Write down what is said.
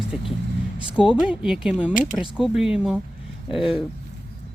Такі скоби, якими ми прискоблюємо.